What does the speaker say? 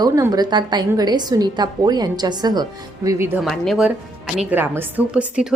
नम्रता ताईंगडे, सुनीता पोळ यांच्यासह विविध मान्यवर आणि ग्रामस्थ उपस्थित होते.